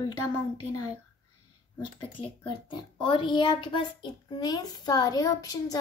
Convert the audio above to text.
उल्टा माउंटेन आएगा, उस पर क्लिक करते हैं और ये आपके पास इतने सारे ऑप्शंस।